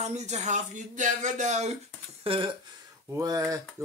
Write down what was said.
Handy to have, you never know where.